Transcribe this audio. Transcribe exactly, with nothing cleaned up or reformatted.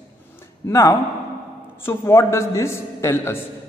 Now, so what does this tell us?